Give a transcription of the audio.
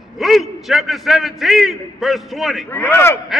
Luke chapter 17, verse 20. Bring it out.